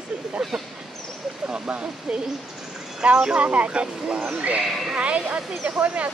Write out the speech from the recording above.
អត់បាន កោថាចេះ បាន ហើយអត់ស៊ីចំហុយមែន។